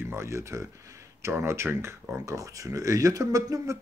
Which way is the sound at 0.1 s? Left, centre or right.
Right.